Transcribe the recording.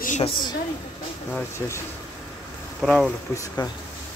Сейчас. Давайте я отправлю, пусть.